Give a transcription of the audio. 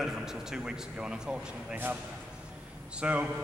Of until 2 weeks ago, and unfortunately they have now. So